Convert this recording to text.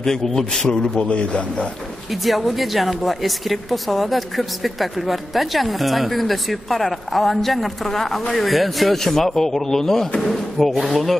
Бек уллу бюсюреулю бола эди анга. Идеология джаны бла эскирек болсала да, кёп спектакль барды да, джангыртсанг, бюгюн да сюйюп къарарыкъ. Аланы джангыртыргъа аллай оюм. Энди, сёз ючюн, ма «Огъурлуну»